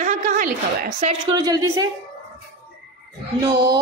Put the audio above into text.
कहाँ कहाँ लिखा हुआ है? सर्च करो जल्दी से। नो।